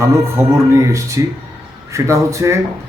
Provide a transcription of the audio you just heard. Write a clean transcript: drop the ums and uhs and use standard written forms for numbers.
ভালো খবর নিয়ে এসেছি। সেটা হচ্ছে,